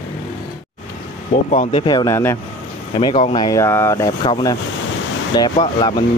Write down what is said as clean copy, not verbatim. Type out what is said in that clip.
Bốn con tiếp theo nè anh em. Thì mấy con này đẹp không anh em? Đẹp á là mình.